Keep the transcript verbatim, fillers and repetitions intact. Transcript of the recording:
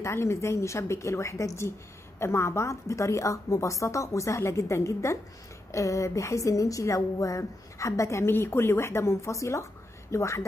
نتعلم إزاي نشبك الوحدات دي مع بعض بطريقة مبسطة وسهلة جدا جدا، بحيث ان انت لو حابة تعملي كل وحدة منفصلة لوحدها.